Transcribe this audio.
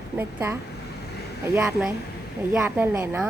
นะจ๊ะ ญาติไหม ญาตินั่นแหละเนาะ